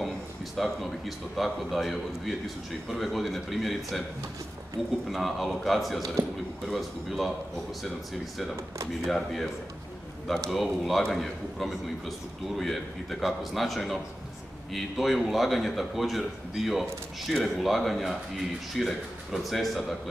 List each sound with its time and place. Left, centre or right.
0.6 s a man's voice: centre
5.0 s a man's voice: centre
9.0 s a man's voice: centre